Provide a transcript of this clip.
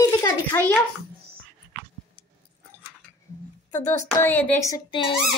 दिखाइए। तो दोस्तों ये देख सकते हैं।